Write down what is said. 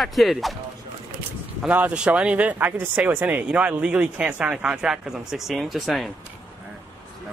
Kid. I'm not allowed to show any of it. I could just say what's in it. You know I legally can't sign a contract because I'm 16. Just saying.